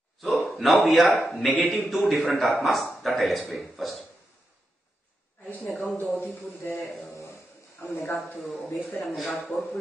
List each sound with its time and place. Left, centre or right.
0.2 s a man's voice: centre
5.6 s a sound: centre
7.8 s a man's voice: centre